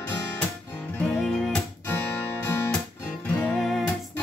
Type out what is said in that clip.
Baby, there's